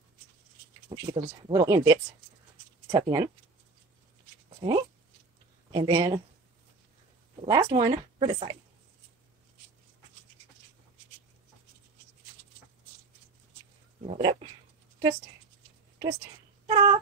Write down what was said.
Make sure you get those little end bits tucked in. Okay. And then last one for this side. Roll it up. Twist, twist. Ta-da!